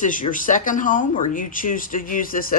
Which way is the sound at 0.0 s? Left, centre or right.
Left.